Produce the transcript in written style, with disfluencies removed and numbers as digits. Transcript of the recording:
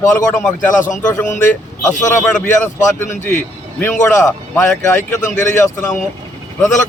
పాల్గొనడం మాకు చాలా సంతోషంగా ఉంది. అశ్వారావుపేట బీఆర్ఎస్ పార్టీ నుంచి మేము కూడా మా యొక్క ఐక్యతను తెలియజేస్తున్నాము. ప్రజల.